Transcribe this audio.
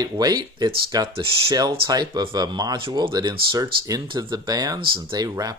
Lightweight. It's got the shell type of a module that inserts into the bands, and they wrap